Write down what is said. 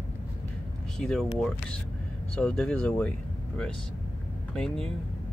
Heater works. So there is a way. Press menu.